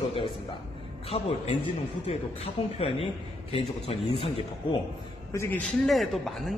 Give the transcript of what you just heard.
되어 있습니다. 카본, 엔진룸 후드에도 카본 표현이 개인적으로 저는 인상 깊었고, 솔직히 실내에도 많은